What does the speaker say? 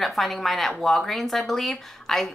Finding mine at Walgreens, I believe. I